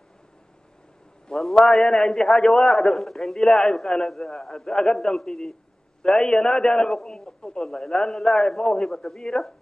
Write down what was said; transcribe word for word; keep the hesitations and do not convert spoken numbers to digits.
والله أنا عندي حاجة واحدة، عندي لاعب كان أقدم في في اي نادي أنا بكون مبسوط والله، لأنه لاعب موهبة كبيرة.